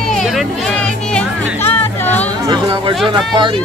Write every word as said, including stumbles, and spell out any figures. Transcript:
Get in here. We're doing, we're doing a party.